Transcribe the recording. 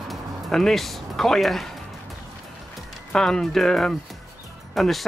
And this coir and the